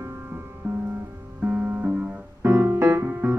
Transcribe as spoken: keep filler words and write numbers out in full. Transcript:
(no speech)